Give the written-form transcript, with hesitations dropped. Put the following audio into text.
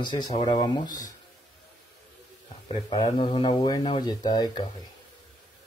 Entonces ahora vamos a prepararnos una buena olletada de café.